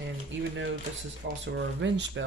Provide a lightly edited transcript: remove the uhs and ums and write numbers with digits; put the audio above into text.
And even though this is also a revenge spell,